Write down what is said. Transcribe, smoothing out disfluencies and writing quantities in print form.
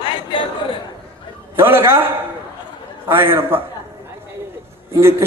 எவ்வளோக்கா? 1000 ரூபாய். இங்க.